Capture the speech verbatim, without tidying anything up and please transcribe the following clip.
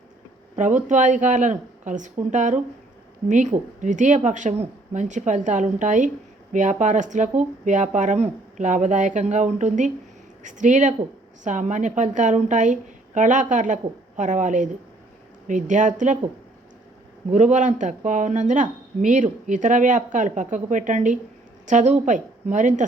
ప్రభుత్వాధికారులను కలుసుకుంటారు. మీకు ద్వితీయ పక్షము మంచి ఫలితాలు ఉంటాయి. వ్యాపారస్తులకు వ్యాపారము లాభదాయకంగా ఉంటుంది. స్త్రీలకు సామాన్య ఫలితాలు ఉంటాయి. కళాకారులకు పర్వాలేదు. విద్యార్థులకు గురుబలం తక్కువ ఉన్నందున మీరు ఇతర వ్యాపకాలు పక్కకు పెట్టండి. చదువుపై మరింత.